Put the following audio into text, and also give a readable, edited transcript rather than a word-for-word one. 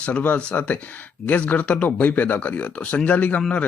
શરૂઆત સાથે ગેસ ગળતરનો ભય પેદા કર્યો હતો. સંજાલી ગામના.